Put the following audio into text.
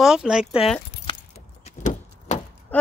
Off like that.